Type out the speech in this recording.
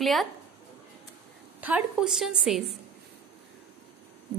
Clear? Third question says,